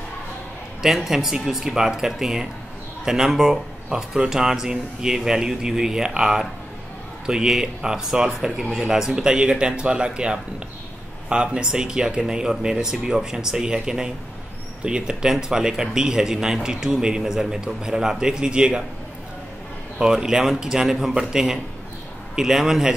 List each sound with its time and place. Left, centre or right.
0.8 s speech: centre
20.0 s speech: centre